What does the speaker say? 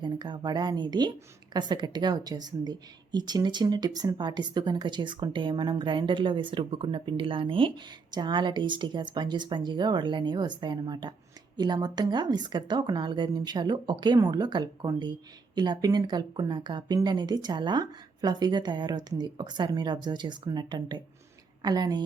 కనుక వడ అనేది కాస్త గట్టిగా వచ్చేస్తుంది. ఈ చిన్న చిన్న టిప్స్ని పాటిస్తూ కనుక చేసుకుంటే మనం గ్రైండర్లో వేసి రుబ్బుకున్న పిండిలానే చాలా టేస్టీగా స్పంజీ స్పంజీగా వడలు అనేవి వస్తాయన్నమాట. ఇలా మొత్తంగా విస్కర్తో ఒక 4-5 నిమిషాలు ఒకే మోడ్లో కలుపుకోండి. ఇలా పిండిని కలుపుకున్నాక పిండి అనేది చాలా ఫ్లఫీగా తయారవుతుంది, ఒకసారి మీరు అబ్జర్వ్ చేసుకున్నట్టంటే. అలానే.